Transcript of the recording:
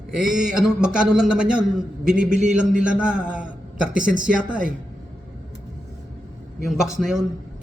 Eh, ano, magkano lang naman yan? Binibili lang nila na 30 cents yata eh. Yung box na yon.